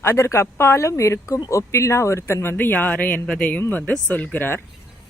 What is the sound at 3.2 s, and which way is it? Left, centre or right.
Speech, centre.